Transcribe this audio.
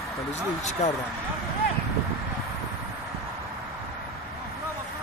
Kaleci de iyi çıkardı ama.